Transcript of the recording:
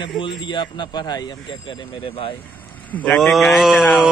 भूल दिया अपना पढ़ाई, हम क्या करें मेरे भाई। जाके गाय चराओ।